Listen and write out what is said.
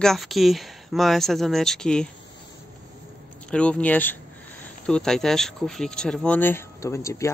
Gawki, małe sadzoneczki. Również tutaj też kuflik czerwony, to będzie biały.